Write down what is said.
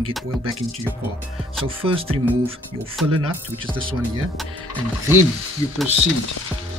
Get oil back into your car. So first remove your filler nut, which is this one here, and then you proceed.